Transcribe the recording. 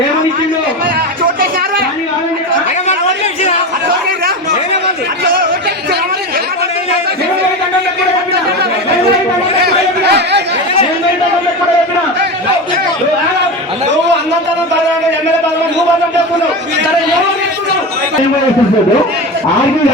ఏమని ఇచ్చిండు? కానీ కాదండి. నేను పోయి దండం పెట్టుకుంటా చెప్పినా. నేను పోయి దండం పెట్టుకుంటా చెప్పినా. నేను పోయి దండం పెట్టుకుంటా చెప్పినా. నువ్వు అన్నంతనం బాగా ఎమ్మెల్యే బాగా నువ్వు బాగా చేస్తున్నావు. సరే, ఎవరు చేస్తున్నావు? ఆర్మీ.